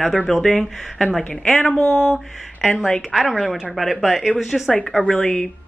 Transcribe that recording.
Another building and like an animal and like, I don't really want to talk about it, but it was just like a really